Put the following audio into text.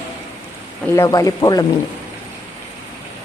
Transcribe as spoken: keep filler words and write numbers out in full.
നല്ല വലിപ്പമുള്ള മീൻ.